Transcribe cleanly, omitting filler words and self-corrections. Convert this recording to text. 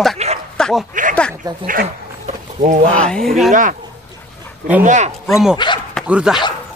Tak, tak, tak. Wah, kuringa. Kuringa. Romo, gurda.